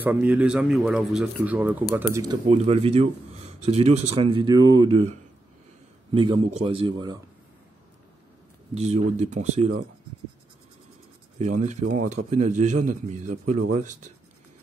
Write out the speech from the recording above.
Famille et les amis, voilà, vous êtes toujours avec Ograt Addict pour une nouvelle vidéo. Cette vidéo, ce sera une vidéo de méga mots croisés, voilà. 10 euros de dépensés là. Et en espérant rattraper déjà notre mise. Après le reste,